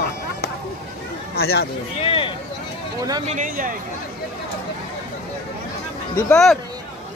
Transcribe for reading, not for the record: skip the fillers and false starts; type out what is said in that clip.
आजाद हो। पूनम भी नहीं जाएगी। दीपक।